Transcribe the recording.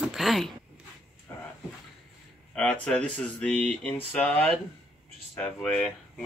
Okay. Alright, so this is the inside. Just have where